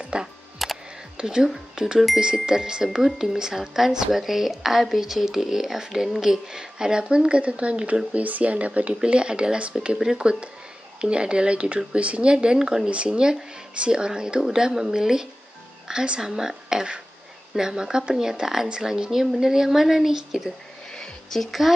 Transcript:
7. Judul puisi tersebut dimisalkan sebagai A, B, C, D, E, F, dan G. Adapun ketentuan judul puisi yang dapat dipilih adalah sebagai berikut. Ini adalah judul puisinya dan kondisinya si orang itu udah memilih A sama F. Nah, maka pernyataan selanjutnya yang benar yang mana nih gitu. Jika